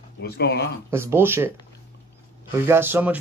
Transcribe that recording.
What's going on? It's bullshit. We've got so much.